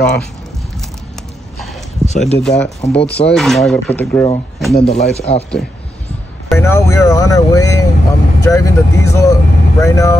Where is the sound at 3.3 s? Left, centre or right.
Centre.